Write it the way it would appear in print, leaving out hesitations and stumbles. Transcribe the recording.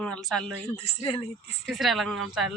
लग्नाला चाललोय. दुसऱ्या नाही, तिसऱ्या लग्नाला चाललोय.